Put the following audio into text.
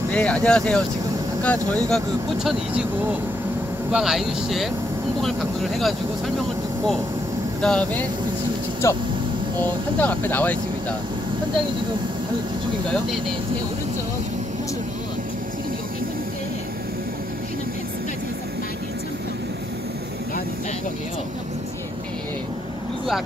네, 안녕하세요. 지금 아까 저희가 그 포천 2지구 우방 IUCL 홍보관을 방문을 해가지고 설명을 듣고 그 다음에 지금 직접 현장 앞에 나와 있습니다. 현장이 지금 바로 뒤쪽인가요? 네네, 제 오른쪽 편으로 지금 여기 현재 끝에 있는 펜스까지 해서 12,000평. 12,000평이요. 12,000평 부지에. 네. 예. 그리고.